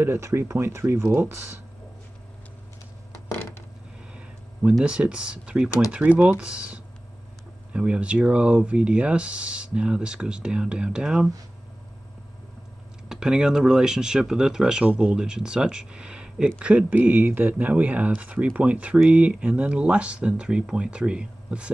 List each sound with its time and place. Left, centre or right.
0.0 s speech: right
3.1 s a sound: left
4.8 s speech: centre
13.1 s speech: centre